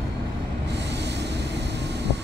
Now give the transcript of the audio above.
(no speech)